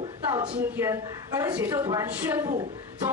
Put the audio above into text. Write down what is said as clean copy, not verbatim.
到今天，而且就突然宣布从。